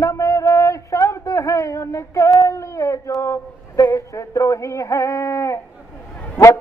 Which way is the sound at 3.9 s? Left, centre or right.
Left.